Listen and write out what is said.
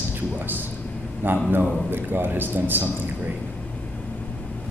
To us not know that God has done something great.